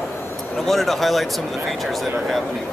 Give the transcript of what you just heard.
And I wanted to highlight some of the features that are happening.